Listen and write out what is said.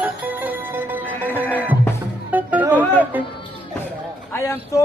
I am so.